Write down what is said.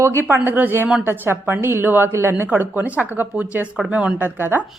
భోగి పండుగ రోజు ఏముంటుంది చెప్పండి, ఇల్లు వాకిళ్ళు అన్నీ కడుక్కొని చక్కగా పూజ చేసుకోవడమే ఉంటుంది కదా.